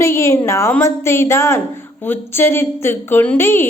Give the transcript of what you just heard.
நாமத்தை தான் உச்சரித்து கொண்டு.